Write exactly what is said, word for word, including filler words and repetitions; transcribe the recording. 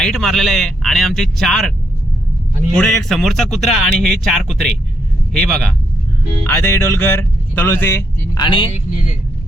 Light मारलेला आहे आणि आमचे चार पुढे एक समोरचा कुत्रा आणि हे चार कुत्रे. हे बघा, आदय डोलकर, तळोजे आणि.